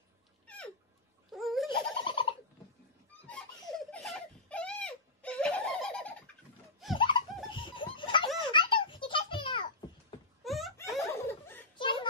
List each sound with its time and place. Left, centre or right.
1.3 s baby laughter: centre
1.7 s turkey: centre
3.3 s giggle: centre
7.0 s laughter: centre
8.4 s a sound: centre
10.4 s a sound: centre